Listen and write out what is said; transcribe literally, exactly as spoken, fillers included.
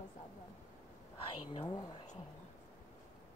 I know.